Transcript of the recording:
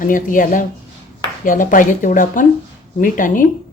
आणि आता याला पाहिजे तेवढं आपण मीठ आणि.